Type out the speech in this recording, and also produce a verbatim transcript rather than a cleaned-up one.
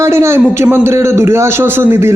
വയനാടിനായി മുഖ്യമന്ത്രിയുടെ ദുരിതാശ്വാസ നിധിയിൽ.